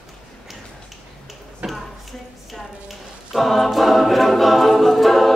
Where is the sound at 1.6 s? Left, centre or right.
Right.